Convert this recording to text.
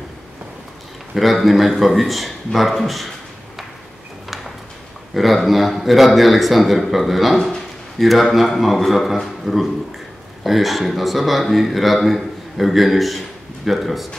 Radny Majkowicz Bartosz, radny Aleksander Pradela i radna Małgorzata Rudnik. A jeszcze jedna osoba i radny Eugeniusz Wiatrowski.